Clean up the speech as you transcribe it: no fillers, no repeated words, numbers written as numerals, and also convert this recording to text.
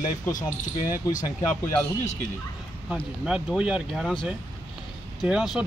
Life को सौंप चुके हैं, कोई संख्या आपको याद होगी उसकी? जी हाँ जी, मैं 2011 से 1300।